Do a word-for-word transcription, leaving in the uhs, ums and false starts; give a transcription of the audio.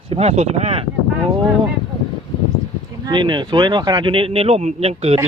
สิบห้าส่วนสิบห้าโอ้ นี่เนี่ยสวยเนาะขนาดอยู่ในในร่มยังเกิด